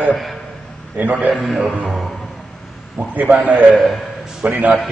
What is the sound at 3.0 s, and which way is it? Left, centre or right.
A man's voice, right.